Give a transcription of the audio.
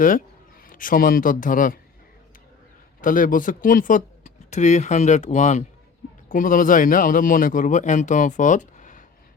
সমান্তর ধারা। তাহলে বলছে কোন পদ 301, কোন পদ আমরা জানি না, আমরা মনে করব এনতম পদ।